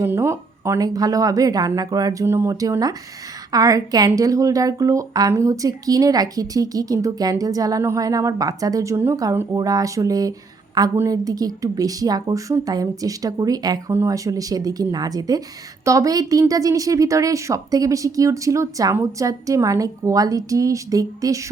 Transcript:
জন্য অনেক ভালো হবে, রান্না করার জন্য মোটেও না। আর ক্যান্ডেল হোল্ডারগুলো আমি হচ্ছে কিনে রাখি ঠিকই, কিন্তু ক্যান্ডেল জ্বালানো হয় না আমার বাচ্চাদের জন্য, কারণ ওরা আসলে আগুনের দিকে একটু বেশি আকর্ষণ, তাই আমি চেষ্টা করি এখনও আসলে সেদিকে না যেতে। তবে এই তিনটা জিনিসের ভিতরে সবথেকে বেশি কিউট ছিল চামচ চারটে, মানে কোয়ালিটি দেখতে।